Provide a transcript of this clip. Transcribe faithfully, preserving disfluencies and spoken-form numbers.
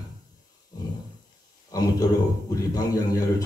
어, 아무쪼록 우리 방장야를.